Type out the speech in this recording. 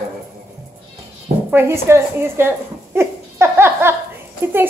Wait, he's gonna, he thinks.